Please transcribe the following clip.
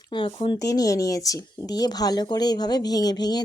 খুন্তি নিয়ে নিয়েছি, দিয়ে ভালো করে এইভাবে ভেঙে ভেঙে।